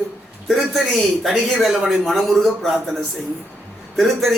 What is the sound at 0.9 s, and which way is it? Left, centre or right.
A man's voice, centre.